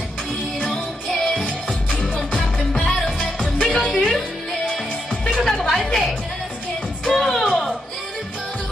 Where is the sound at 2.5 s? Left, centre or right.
Centre.